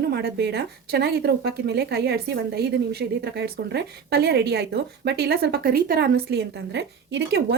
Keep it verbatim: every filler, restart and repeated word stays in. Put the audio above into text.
ಮಾಡೋದು ಬೇಡ. ಚೆನ್ನಾಗಿ ಈ ಥರ ಉಪ್ಪು ಹಾಕಿದ ಮೇಲೆ ಕೈ ಆಡಿಸಿ ಒಂದು ಐದು ನಿಮಿಷ ಇದೇ ಥರ ಕೈ ಆಡಿಸ್ಕೊಂಡ್ರೆ ಪಲ್ಯ ರೆಡಿ ಆಯಿತು. ಬಟ್ ಇಲ್ಲ ಸ್ವಲ್ಪ ಕರಿ ಥರ ಅನ್ನಿಸ್ಲಿ ಅಂತಂದರೆ ಇದಕ್ಕೆ.